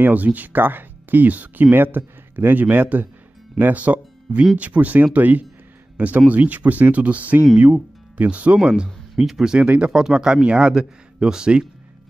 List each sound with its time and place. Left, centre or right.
0.0 s speech: right
9.1 s speech: centre
9.5 s speech: right
9.8 s speech: centre